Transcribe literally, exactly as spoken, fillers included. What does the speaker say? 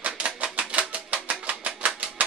(no speech)